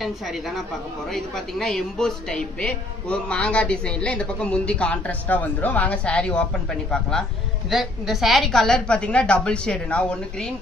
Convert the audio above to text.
Sorry தானே பார்க்க போகிறோம். இது பார்த்தீங்கன்னா எம்போஸ் டைப்பு, ஒரு மாங்காய் டிசைனில் இந்த பக்கம் முந்தி கான்ட்ராஸ்டாக வந்துடும். வாங்க சாரி ஓப்பன் பண்ணி பார்க்கலாம். இந்த சாரி கலர் பார்த்தீங்கன்னா டபுள் ஷேடுனா ஒன்று க்ரீன்.